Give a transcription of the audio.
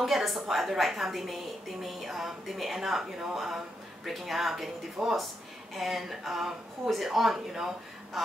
Get the support at the right time, they may end up, breaking up, getting divorced. And who is it on, you know?